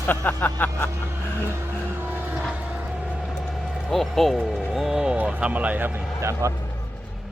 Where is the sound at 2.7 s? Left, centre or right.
Centre.